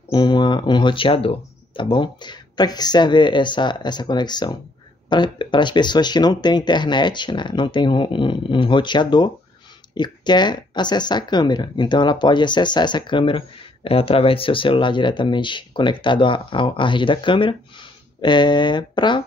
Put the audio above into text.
um roteador, tá bom? Para que serve essa conexão? Para as pessoas que não têm internet, né? Não tem um roteador e quer acessar a câmera. Então ela pode acessar essa câmera através de seu celular diretamente conectado à rede da câmera, para